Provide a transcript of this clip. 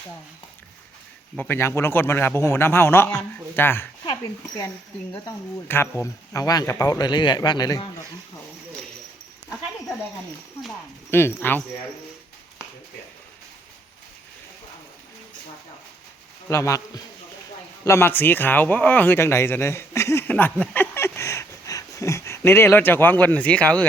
จ้า บ่เป็นหยัง ผู้ลางคนมันก็บ่ฮู้นำเฮาเนาะ แม่น จ้า ถ้าเป็นแฟนจริงก็ต้องรู้ ครับผม เอาวางกระเป๋าเลยเรื่อยๆ วางเลยเลย ว่างดอกของเขา เอาคันนี้เท่าใดคันนี้ฮอนด้า เอา เรามักสีขาวบ่ คือจังใดซั่นเด้ นั่น นี่เด้รถเจ้าของเพิ่นสีขาวคือ